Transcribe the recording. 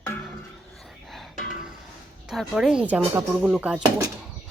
তারপরে এই জামা কাপড়গুলো কাচবো।